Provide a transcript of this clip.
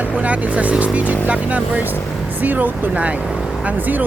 Po natin sa 6-digit lucky numbers 0 to 9. Ang 0